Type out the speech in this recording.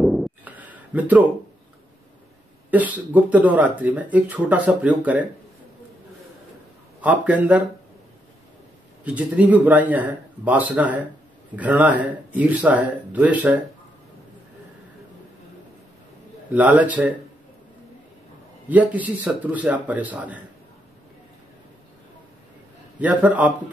मित्रों, इस गुप्त नवरात्रि में एक छोटा सा प्रयोग करें। आपके अंदर की जितनी भी बुराइयां हैं, वासना है, घृणा है, ईर्ष्या है, द्वेष है, लालच है, या किसी शत्रु से आप परेशान हैं, या फिर आपको।